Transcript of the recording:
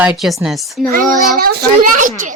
Righteousness. In the world of righteousness.